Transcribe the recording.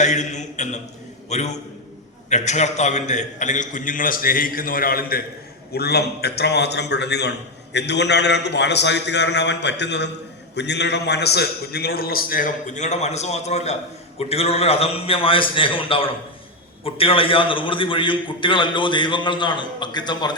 ആയിരുന്നു എന്ന്. ഒരു രക്ഷകർത്താവിന്റെ അല്ലെങ്കിൽ കുഞ്ഞുങ്ങളെ സ്നേഹിക്കുന്ന ഒരാളിന്റെ ഉള്ളം എത്രമാത്രം പിടഞ്ഞു കാണും. എന്തുകൊണ്ടാണ് ഒരാൾക്ക് ബാലസാഹിത്യകാരനാവാൻ പറ്റുന്നത്? കുഞ്ഞുങ്ങളുടെ മനസ്സ്, കുഞ്ഞുങ്ങളോടുള്ള സ്നേഹം, കുഞ്ഞുങ്ങളുടെ മനസ്സ് മാത്രമല്ല, കുട്ടികളോടുള്ള അദമ്യമായ സ്നേഹം ഉണ്ടാവണം. കുട്ടികളയ്യാ നിർവൃതി വഴിയും കുട്ടികളല്ലോ ദൈവങ്ങൾ എന്നാണ് അക്കിത്തം പറഞ്ഞ.